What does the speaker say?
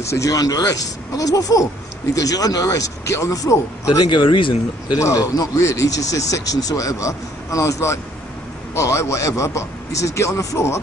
Said, you're under arrest. I goes, what for? He goes, you're under arrest. Get on the floor. They didn't give a reason, didn't they? Well, not really. He just says sections or whatever. And I was like, all right, whatever. But he says, get on the floor. I